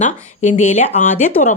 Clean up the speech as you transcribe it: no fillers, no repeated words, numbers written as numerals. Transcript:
ഇന്ത്യയിലെ ആദ്യ തുറമുഖം.